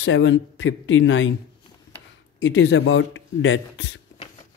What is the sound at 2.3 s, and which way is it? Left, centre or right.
Speech, left.